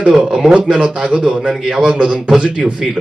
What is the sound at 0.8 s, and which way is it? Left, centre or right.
A man's voice, right.